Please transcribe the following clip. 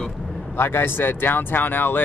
Like I said, downtown LA.